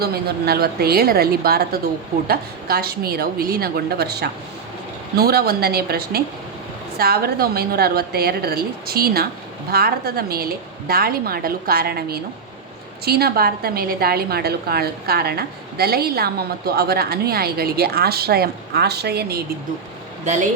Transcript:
1947ರಲ್ಲಿ ಭಾರತದ ಒಕ್ಕೂಟ ಕಾಶ್ಮೀರವು ವಿಲೀನಗೊಂಡ ವರ್ಷ. 101ನೇ ಪ್ರಶ್ನೆ, 1962ರಲ್ಲಿ ಚೀನಾ ಭಾರತದ ಮೇಲೆ ದಾಳಿ ಮಾಡಲು ಕಾರಣವೇನು? ಚೀನಾ ಭಾರತ ಮೇಲೆ ದಾಳಿ ಮಾಡಲು ಕಾರಣ ದಲೈ ಲಾಮಾ ಮತ್ತು ಅವರ ಅನುಯಾಯಿಗಳಿಗೆ ಆಶ್ರಯ ನೀಡಿದ್ದು. ದಲೈ.